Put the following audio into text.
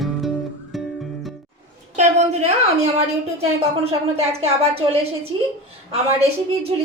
নমস্কার বন্ধুরা, আমি আমার ইউটিউব চ্যানেল কখনো সখনোতে আজকে আবার চলে এসেছি আমার রেসিপির ঝুলি।